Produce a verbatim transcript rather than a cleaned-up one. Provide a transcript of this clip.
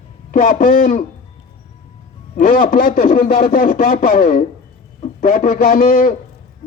की आपण जो आपला तहसीलदारचा स्टॉप आहे त्या ठिकाणी.